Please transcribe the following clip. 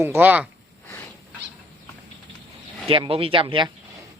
กุ้งคอ แก้มบ่มีจำเทีย